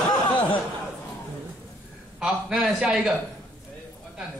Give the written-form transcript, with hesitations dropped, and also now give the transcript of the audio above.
好，那下一个，完蛋了。